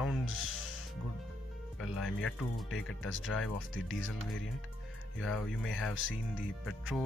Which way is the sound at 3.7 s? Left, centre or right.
Left.